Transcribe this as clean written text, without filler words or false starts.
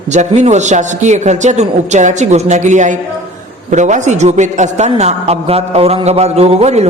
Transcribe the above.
जखमींवर शासकीय खर्चातून उपचाराची घोषणा केली आहे. प्रवासी झोपेत असताना अपघात. औरंगाबाद रोडवरील.